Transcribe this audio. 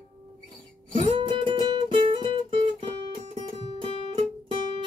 (no speech)